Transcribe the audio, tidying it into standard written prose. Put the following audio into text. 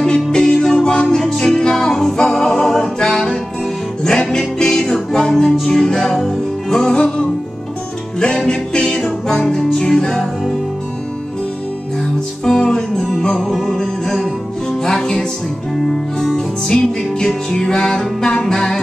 Me be the one that you long for, darling. Let me be the one that you love. Oh, let me be the one that you love. Now it's 4 in the morning, honey. I can't sleep. Can't seem to get you out of my mind.